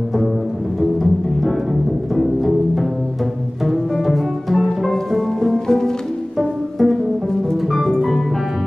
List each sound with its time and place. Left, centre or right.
1.4 s music: centre
6.3 s pizzicato: centre
7.7 s music: centre